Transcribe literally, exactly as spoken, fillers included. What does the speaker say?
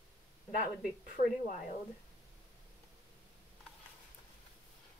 That would be pretty wild.